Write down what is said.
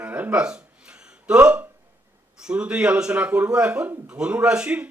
নারায়ণ বাসু। তো শুরুতেই আলোচনা করব এখন ধনু রাশির।